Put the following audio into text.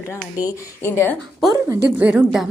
சொல்கிறான், இந்த பொருள் வந்து வெறும்.